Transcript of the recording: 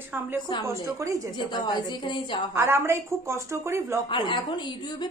সামলে খুব কষ্ট করেই যেতে হয়, যেখানেই যাওয়া হয়। আর আমরা এই খুব কষ্ট করেই ব্লগ করি। আর এখন ইউটিউবে।